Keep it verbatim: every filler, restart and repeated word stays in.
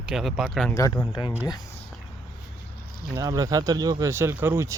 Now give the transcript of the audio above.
કે હવે પાકડાને કાઢવાનો ટાઈમ છે અને આપણે ખાતર જો કે સેલ કરવું જ છે.